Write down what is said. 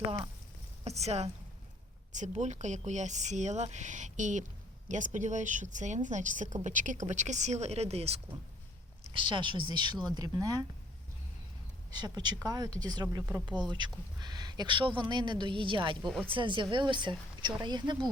Оця цибулька, яку я сіяла, і я сподіваюся, що це, я не знаю, чи це кабачки, кабачки сіяла і редиску. Ще щось зійшло дрібне. Ще почекаю, тоді зроблю прополочку. Якщо вони не доїдять, бо оце з'явилося, вчора їх не було.